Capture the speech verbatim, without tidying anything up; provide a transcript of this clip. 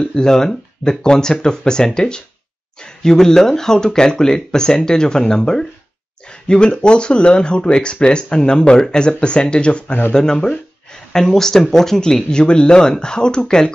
Learn the concept of percentage. You will learn how to calculate percentage of a number. You will also learn how to express a number as a percentage of another number. And most importantly, you will learn how to calculate